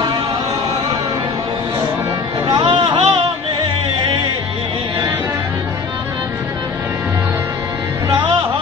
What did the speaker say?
राह में। राह।